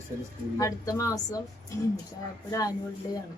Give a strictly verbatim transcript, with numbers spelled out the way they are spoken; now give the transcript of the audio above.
അടുത്ത മാസം ചായപ്പുഴ annual day ആണ്.